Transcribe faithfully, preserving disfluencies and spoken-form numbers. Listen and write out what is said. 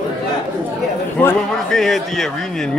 What, what, what is being here at the uh, reunion?